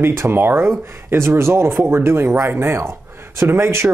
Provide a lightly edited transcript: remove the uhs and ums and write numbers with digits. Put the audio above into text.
Be tomorrow is a result of what we're doing right now. So to make sure